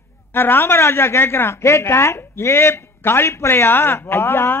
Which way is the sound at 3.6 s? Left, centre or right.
Left.